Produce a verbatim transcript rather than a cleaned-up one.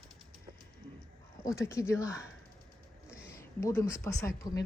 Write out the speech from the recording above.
Отакі діла. Будемо спасати помідори.